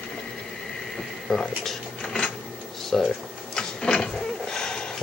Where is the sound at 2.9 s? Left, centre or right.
Centre.